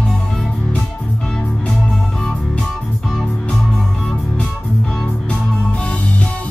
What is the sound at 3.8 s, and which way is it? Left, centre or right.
Music, centre.